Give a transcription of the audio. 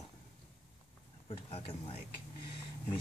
We're talking like maybe